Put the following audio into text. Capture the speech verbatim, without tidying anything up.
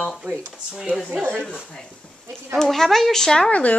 Wait. Sweeney doesn't approve of the paint. Oh, how about your shower, Lou?